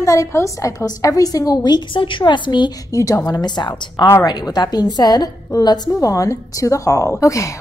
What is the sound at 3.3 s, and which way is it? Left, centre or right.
A woman's voice, left.